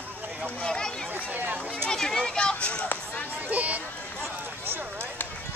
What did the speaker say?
Here we go.